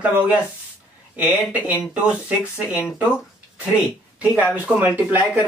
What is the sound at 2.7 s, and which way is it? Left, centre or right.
Speech, left.